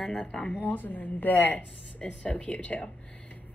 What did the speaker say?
And the thumb holes, and then this is so cute too.